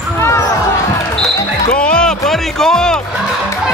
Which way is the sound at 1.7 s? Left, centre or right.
Centre.